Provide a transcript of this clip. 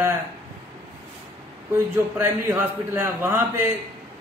है, कोई जो प्राइमरी हॉस्पिटल है वहाँ पे।